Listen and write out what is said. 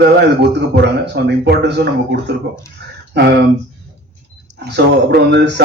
தான் இதுக்கு ஒத்துக்க போகிறாங்க. ஸோ அந்த இம்பார்ட்டன்ஸும் நம்ம கொடுத்துருக்கோம். ஸோ அப்புறம் வந்து.